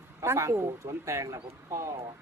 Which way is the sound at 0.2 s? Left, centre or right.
Right.